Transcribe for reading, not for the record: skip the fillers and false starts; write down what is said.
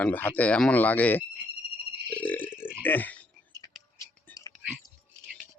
হাতে এমন লাগে।